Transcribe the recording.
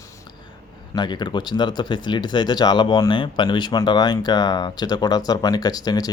నాకు ఇక్కడికి వచ్చిన తర్వాత ఫెసిలిటీస్ అయితే చాలా బాగున్నాయి. పని విషయం అంటారా, ఇంకా చితకొడేస్తారు పని ఖచ్చితంగా.